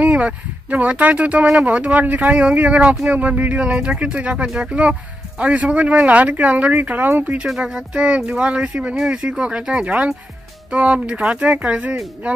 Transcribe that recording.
जब होता है तो मैंने बहुत बार दिखाई होगी, अगर आपने वो वीडियो नहीं देखी तो जाकर देख लो। और इस वक्त मैं नहर के अंदर ही खड़ा हूँ, पीछे देख सकते हैं दीवार ऐसी बनी हुई, इसी को कहते हैं झाल। तो आप दिखाते हैं कैसे।